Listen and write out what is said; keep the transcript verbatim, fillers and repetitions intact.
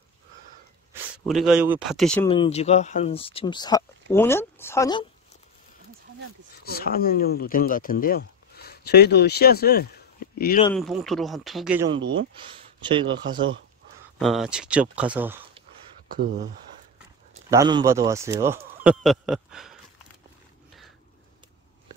우리가 여기 밭에 심은 지가 한 지금 사, 오 년? 사 년? 한 사 년 됐을 거예요. 사 년 정도 된 것 같은데요. 저희도 씨앗을 이런 봉투로 한 두 개 정도 저희가 가서, 어, 직접 가서 그 나눔 받아 왔어요.